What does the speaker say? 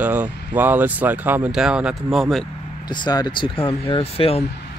So while it's like calming down at the moment, decided to come here and film.